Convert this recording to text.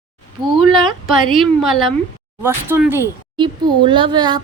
పూల పరిమళం వస్తుంది. ఈ పూల.